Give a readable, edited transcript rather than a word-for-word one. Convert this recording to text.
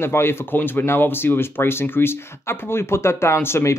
The value for coins, but now obviously with his price increase, I'd probably put that down to maybe